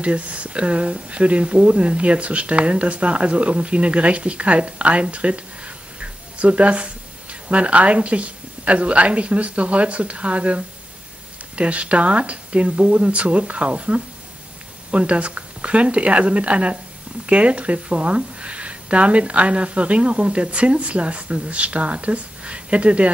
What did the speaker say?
Das für den Boden herzustellen, dass da also irgendwie eine Gerechtigkeit eintritt, sodass man eigentlich, also eigentlich müsste heutzutage der Staat den Boden zurückkaufen und das könnte er also mit einer Geldreform, damit einer Verringerung der Zinslasten des Staates, hätte der